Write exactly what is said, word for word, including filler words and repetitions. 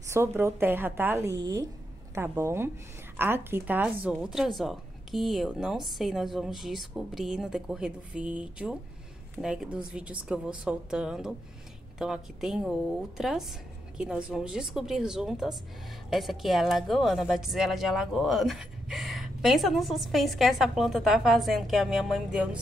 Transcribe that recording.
Sobrou terra, tá ali, tá bom? Aqui tá as outras, ó, que eu não sei, nós vamos descobrir no decorrer do vídeo, né? Dos vídeos que eu vou soltando. Então, aqui tem outras que nós vamos descobrir juntas. Essa aqui é a Alagoana, batizei ela de Alagoana. Pensa no suspense que essa planta tá fazendo, que a minha mãe me deu.